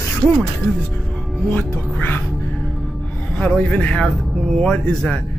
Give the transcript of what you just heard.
Oh my goodness, what the crap? I don't even have, what is that?